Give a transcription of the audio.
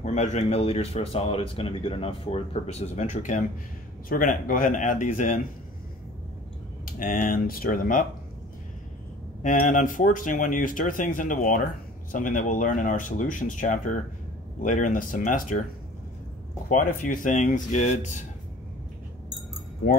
We're measuring milliliters for a solid. It's going to be good enough for the purposes of IntroChem. So we're going to go ahead and add these in and stir them up. And unfortunately, when you stir things into water, something that we'll learn in our solutions chapter later in the semester, quite a few things get warm.